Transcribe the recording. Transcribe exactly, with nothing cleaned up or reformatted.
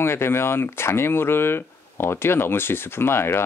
하게 되면 장애물을 어, 뛰어넘을 수 있을 뿐만 아니라.